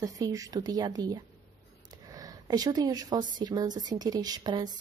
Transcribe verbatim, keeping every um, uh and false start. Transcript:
Desafios do dia a dia. Ajudem os vossos irmãos a sentirem esperança.